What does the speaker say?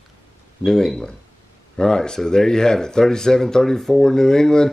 New England. All right, so there you have it. 37-34 New England.